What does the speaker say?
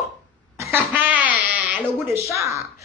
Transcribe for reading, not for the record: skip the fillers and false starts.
Le goût des chats.